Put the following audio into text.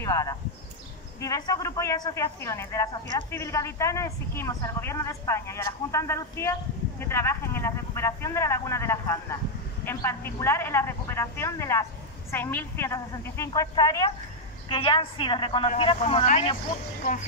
Privada. Diversos grupos y asociaciones de la sociedad civil gaditana exigimos al Gobierno de España y a la Junta de Andalucía que trabajen en la recuperación de la Laguna de la Janda, en particular en la recuperación de las 6.165 hectáreas que ya han sido reconocidas como dominio público.